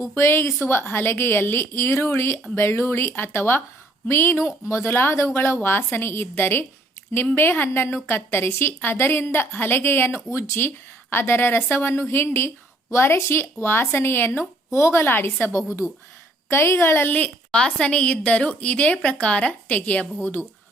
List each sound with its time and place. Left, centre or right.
0.2 s a woman's voice: left
10.2 s a woman's voice: left
14.7 s speech: left
15.0 s speech: left
17.1 s a woman's voice: left